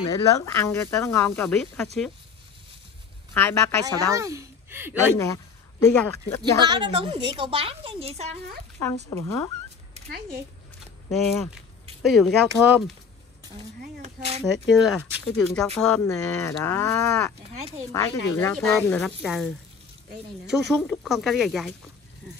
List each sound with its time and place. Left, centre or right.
0.5 s speech: centre
3.3 s speech: centre
3.8 s a woman's voice: centre
5.1 s speech: centre
6.6 s speech: centre
8.8 s speech: centre
11.1 s speech: centre
12.5 s speech: centre
13.7 s speech: right
14.4 s speech: centre
17.4 s speech: right
17.9 s speech: centre
20.5 s speech: centre